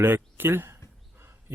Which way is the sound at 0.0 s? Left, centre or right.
Right.